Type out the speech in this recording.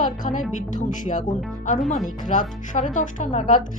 কারখানায় বিধ্বংসী আগুন। আনুমানিক রাত 10:30 নাগাদ।